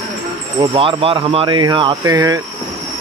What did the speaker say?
वो बार बार हमारे यहाँ आते हैं।